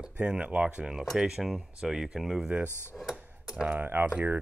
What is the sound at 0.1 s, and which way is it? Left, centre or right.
Speech, right.